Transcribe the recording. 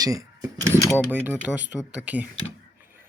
Скоби йдуть ось тут такі.